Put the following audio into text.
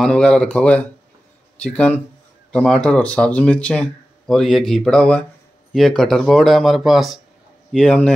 वगैरह रखा हुआ है, चिकन, टमाटर और सब्ज़ मिर्चें, और ये घी पड़ा हुआ है। ये कटर बोर्ड है हमारे पास, ये हमने।